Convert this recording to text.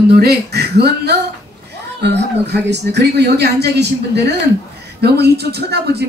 노래 그건 너 한번 가겠습니다. 그리고 여기 앉아 계신 분들은 너무 이쪽 쳐다보지.